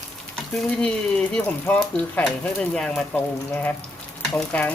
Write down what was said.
ซึ่งวิธีที่ผมชอบคือไข่ให้เป็นยางมะตูมนะครับ ตรงกลาง